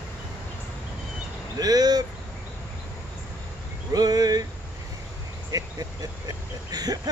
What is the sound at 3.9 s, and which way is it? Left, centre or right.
Speech, right.